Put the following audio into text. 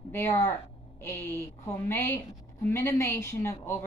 They are a combination of over